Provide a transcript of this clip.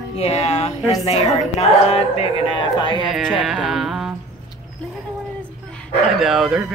Yeah, and they are not big enough. I have checked them. Look at the one in his back. I know, they're